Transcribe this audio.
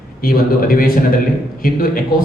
ಈ ಒಂದು ಅಧಿವೇಶನದಲ್ಲಿ ಹಿಂದೂ ಎಕೋ.